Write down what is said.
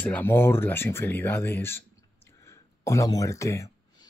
Del amor, las infidelidades o la muerte.